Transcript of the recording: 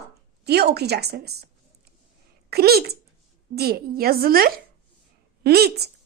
Diye okuyacaksınız. Knit diye yazılır. Knit.